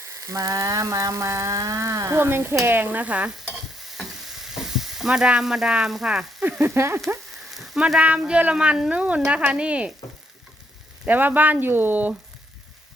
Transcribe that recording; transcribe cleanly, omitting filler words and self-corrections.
มามามา คั่วแมงแคงนะคะ มาดามมาดามค่ะ มาดามเยอรมันนู่นนะคะนี่ แต่ว่าบ้านอยู่